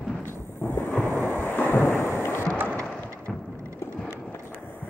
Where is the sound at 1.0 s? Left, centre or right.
Left.